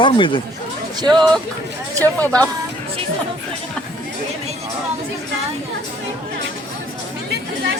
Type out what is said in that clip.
Var mıydı? Çok. Çöp adam.